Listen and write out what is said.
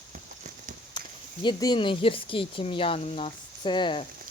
Єдиний гірський тім'ян у нас це.